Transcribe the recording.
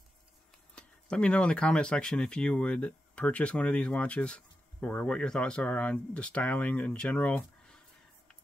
Let me know in the comment section if you would purchase one of these watches or what your thoughts are on the styling in general.